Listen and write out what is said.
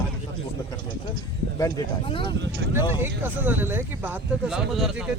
पूर्ण करण्याचं मॅन्डेट आहे. नाही, एक असं झालेलं आहे की 72 तासामध्ये जे काही.